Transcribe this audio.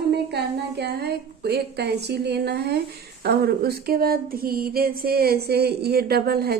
हमें करना क्या है, एक कैंची लेना है और उसके बाद धीरे से ऐसे, ये डबल है।